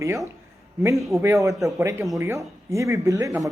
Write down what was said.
முடியும், மின் உபயோகத்தை குறைக்க முடியும், இபி பில்லு நம்ம.